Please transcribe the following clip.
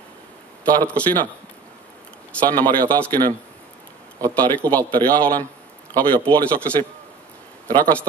Tahdotko sinä, Sanna-Maria Taskinen, ottaa Riku Valtteri Aholan aviopuolisoksesi ja rakastaa